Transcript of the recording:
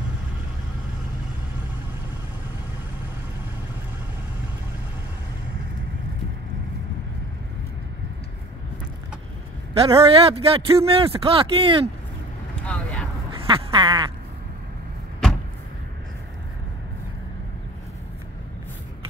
Better hurry up. You got 2 minutes to clock in. Oh, yeah.